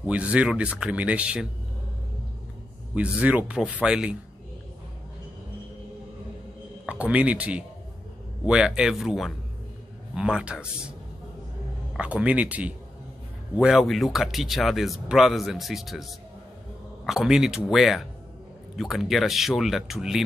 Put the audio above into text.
With zero discrimination, with zero profiling, a community where everyone matters, a community where we look at each other as brothers and sisters, a community where you can get a shoulder to lean.